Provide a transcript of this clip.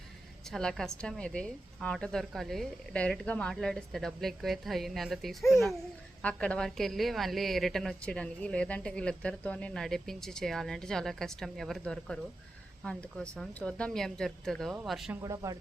చాలా కష్టం ఇది. ఆటో దొరకాలి. డైరెక్ట్గా మాట్లాడిస్తే డబ్బులు ఎక్కువైతే అయ్యింది ఎంత తీసుకున్నా అక్కడ వరకు వెళ్ళి మళ్ళీ రిటర్న్ వచ్చేయడానికి. లేదంటే వీళ్ళిద్దరితోనే నడిపించి చేయాలంటే చాలా కష్టం, ఎవరు దొరకరు. అందుకోసం చూద్దాం ఏం జరుగుతుందో. వర్షం కూడా పడుతుంది.